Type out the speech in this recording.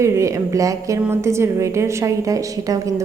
ব্ল্যাকের মধ্যে যে রেডের শাড়িটা সেটাও কিন্তু।